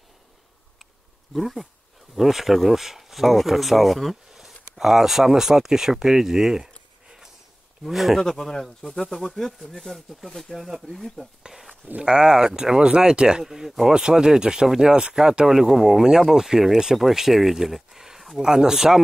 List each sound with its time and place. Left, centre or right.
1.3 s speech: centre
4.3 s a sound: centre
4.7 s speech: centre
7.8 s speech: centre
8.2 s speech: centre
11.5 s speech: centre
13.4 s speech: centre
13.9 s speech: centre